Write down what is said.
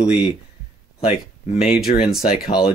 Like major in psychology.